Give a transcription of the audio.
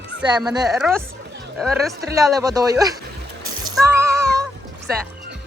Все, мене розстріляли водою. Все.